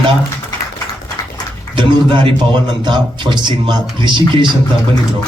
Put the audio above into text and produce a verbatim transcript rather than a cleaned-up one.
ಧನುರ್ಧಾರಿ ಪವನ್ ಅಂತ first cinema. Rishikesh ಅಂತ, ಬನ್ನಿ ಬ್ರೋ.